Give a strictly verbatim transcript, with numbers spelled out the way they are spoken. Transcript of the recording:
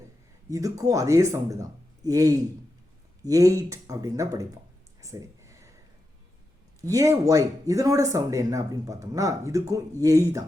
இதுக்கும் அதே சவுண்டு தான், ஏய், எயிட் அப்படின்னு தான் படிப்போம். சரி, ஏஒய் இதனோட சவுண்டு என்ன அப்படின்னு பார்த்தோம்னா இதுக்கும் ஏய் தான்.